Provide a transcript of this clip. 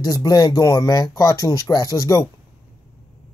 This blend going, man. Cartoon scratch. Let's go.